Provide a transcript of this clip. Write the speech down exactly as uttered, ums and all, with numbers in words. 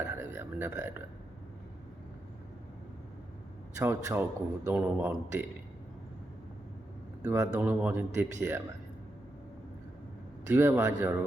ထားတယ်ဗျမနက်ဖက်အတွက်ခြောက် ခြောက် ကိုသုံးလုံးပေါင်းတစ်သူကသုံးလုံးပေါင်းချင်းတစ်ဖြစ်ရမှာ။ဒီဘက်မှာကျွန်တော်တို့။